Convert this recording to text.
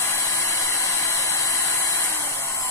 (no speech)